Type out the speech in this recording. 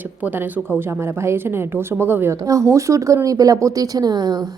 પોતાને શું ખાવું છે. અમારા ભાઈએ છે ને ઢોસો મગાવ્યો હતો. હું શૂટ કરું નહીં પહેલાં પોતે છે ને.